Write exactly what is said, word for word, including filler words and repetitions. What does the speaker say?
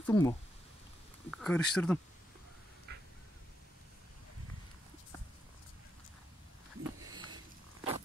Bu. Karıştırdım.